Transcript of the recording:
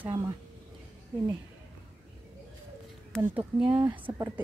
Sama. Ini bentuknya seperti